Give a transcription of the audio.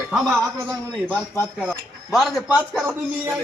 थांबा, आकडा चांगला नाही. 1205 करा, 1205 करा तुम्ही.